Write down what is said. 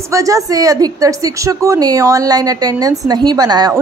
इस वजह से अधिकतर शिक्षकों ने ऑनलाइन अटेंडेंस नहीं बनाया।